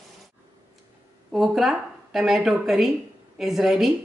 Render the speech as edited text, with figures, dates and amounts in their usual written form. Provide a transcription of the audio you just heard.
Okra tomato curry is ready.